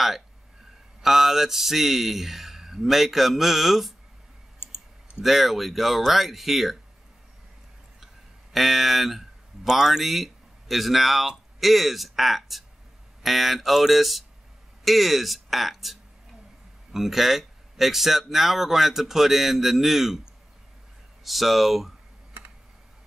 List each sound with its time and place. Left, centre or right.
1.0 s speech: centre
4.6 s clicking: left
5.2 s speech: centre
8.5 s speech: centre
21.2 s speech: centre